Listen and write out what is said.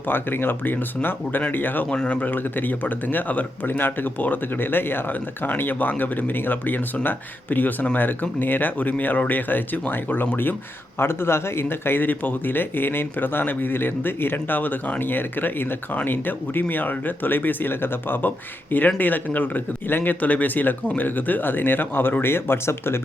பார்க்குறீங்க அப்படின்னு சொன்னால் உடனடியாக உங்கள் நண்பர்களுக்கு தெரியப்படுத்துங்க. அவர் வெளிநாட்டுக்கு போகிறதுக்கு இடையில் யாராவது இந்த காணியை வாங்க விரும்புகிறீங்க அப்படின்னு சொன்னால் பிரியோசனமாக இருக்கும். நேராக உரிமையாளருடைய கழிச்சு வாங்கிக்கொள்ள முடியும். அடுத்ததாக இந்த கைதடி பகுதியில் ஏனையின் பிரதான வீதியிலிருந்து இரண்டாவது காணியாக இருக்கிற இந்த காணியின் உரிமையாளருடைய தொலைபேசி இலக்கத்தை பார்ப்போம். இரண்டு இலக்கங்கள் இருக்குது. இலங்கை தொலைபேசி இலக்கமும் இருக்குது. அதே நேரம் அவருடைய வாட்ஸ்அப் தொலைபேசி.